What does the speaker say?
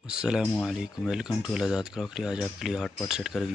अस्सलामुअलैकुम, welcome to Allahdad crockery. आज आपके लिए hot pot set का रिव्यू।